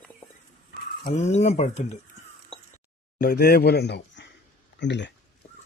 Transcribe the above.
നല്ല പഴുത്തുണ്ട്. ഇതേപോലെ ഉണ്ടാവും, കണ്ടില്ലേ?